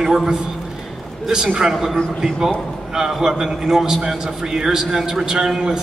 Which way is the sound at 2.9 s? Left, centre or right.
Centre.